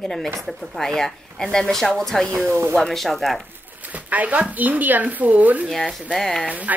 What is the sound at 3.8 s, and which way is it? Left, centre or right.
Speech, right.